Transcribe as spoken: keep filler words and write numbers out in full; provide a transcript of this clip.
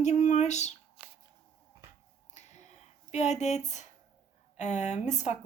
Var. Bir adet e, misvak.